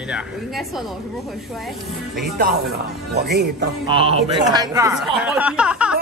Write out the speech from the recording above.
一点。我应该算算我是不是会摔。没到呢，我给你倒。哦，没开盖儿。